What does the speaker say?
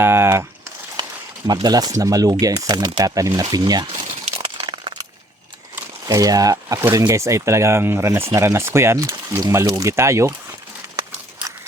Madalas na malugi ang isang nagtatanim na pinya. Kaya ako rin guys ay talagang ranas na ranas ko yan, yung malugi tayo.